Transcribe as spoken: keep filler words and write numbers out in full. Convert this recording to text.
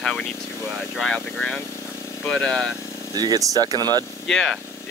How we need to uh, dry out the ground. But uh, Did you get stuck in the mud? Yeah.